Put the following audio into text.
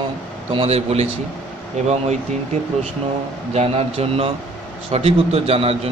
তোমাদের বলেছি এবং ওই তিনটে প্রশ্ন জানার জন্য, সঠিক উত্তর জানার জন্য।